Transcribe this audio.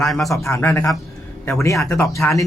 ไลน์มาสอบถามได้นะครับ แต่วันนี้อาจจะตอบช้านิด